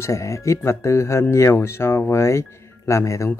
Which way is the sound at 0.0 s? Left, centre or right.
Left.